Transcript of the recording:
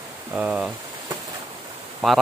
Para.